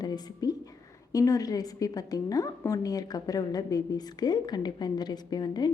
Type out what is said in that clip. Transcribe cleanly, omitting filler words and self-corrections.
Recipe. இன்னொரு recipe பார்த்திங்கன்னா 1 இயர்க்கு அப்புறம் உள்ள பேபிஸ்க்கு கண்டிப்பாக இந்த ரெசிபி வந்து.